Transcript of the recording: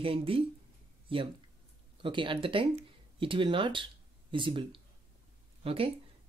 Behind the M. Okay, at the time it will not visible. Okay.